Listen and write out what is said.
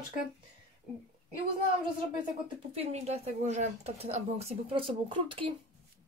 I uznałam, że zrobię tego typu filmik, dlatego że tamten unboxing po prostu był krótki.